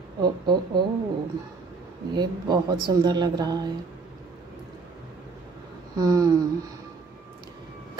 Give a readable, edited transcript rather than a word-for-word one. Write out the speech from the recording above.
ओ ओ ओ, ये बहुत सुंदर लग रहा है।